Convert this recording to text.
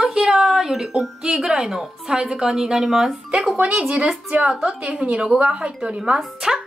のひらより大きいぐらいのサイズ感になります。で、ここにジル・スチュアートっていう風にロゴが入っております。チャッ